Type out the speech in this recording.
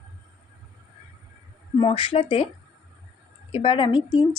মশলাতে এবার আমি 3